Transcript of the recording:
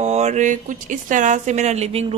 और कुछ इस तरह से मेरा लिविंग रूम।